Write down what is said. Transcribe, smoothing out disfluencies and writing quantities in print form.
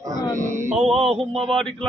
اللهم بارك.